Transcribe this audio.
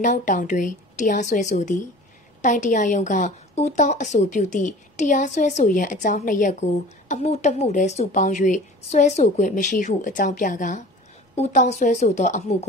နောက်တောင်တွင် တရားစွဲဆိုသည်။တိုင်းတရားရုံးက ဦးသောင်းအဆိုပြုသည့် တရားစွဲဆိုရန်အကြောင်းနှစ်ရပ်ကို အမှုတစ်မှုတည်းစုပေါင်း၍စွဲဆိုခွင့်မရှိဟုအကြောင်းပြကာ ဦးသောင်းစွဲဆိုသောအမှုကို။